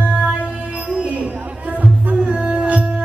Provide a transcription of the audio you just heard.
จะเฟื